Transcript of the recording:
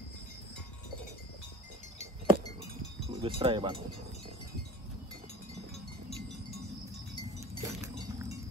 វាស្រែបាទ។